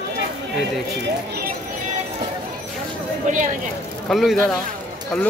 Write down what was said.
ये देखिए कल्लू इधर आओ, कल्लू।